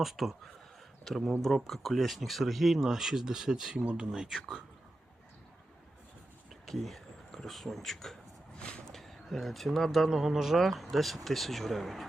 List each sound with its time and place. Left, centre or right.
0.0 s speech: centre
3.8 s speech: right
4.1 s speech: centre
6.5 s a sound: centre
8.5 s a sound: centre
8.9 s speech: centre
10.1 s speech: centre